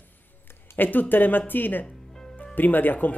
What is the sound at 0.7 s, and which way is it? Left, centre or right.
Speech, left.